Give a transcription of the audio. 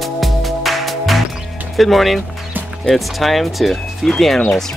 Good morning. It's time to feed the animals.